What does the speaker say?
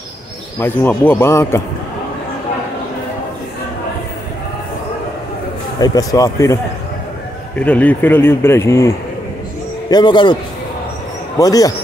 Mais uma boa banca. Aí, pessoal, a feira. Feira livre, Brejinho. E aí, meu garoto? Bom dia.